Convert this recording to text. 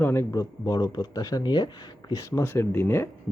অনেক বড় প্রত্যাশা নিয়ে ক্রিসমাসের দিনে।